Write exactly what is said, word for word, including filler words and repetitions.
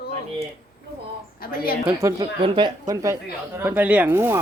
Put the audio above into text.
เอาไปเลี้ยง เพิ่นเพิ่นเพิ่นไปเพิ่นไปเพิ่นไปเลี้ยงงัว